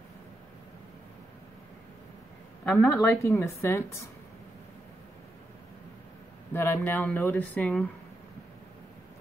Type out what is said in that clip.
I'm not liking the scent that I'm now noticing.